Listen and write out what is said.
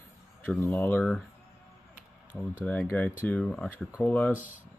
Jordan Lawler. Hold to that guy too. Oscar Colas.